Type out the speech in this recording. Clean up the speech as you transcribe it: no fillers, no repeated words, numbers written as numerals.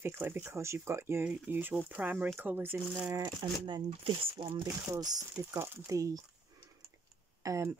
Because you've got your usual primary colours in there, and then this one because they've got the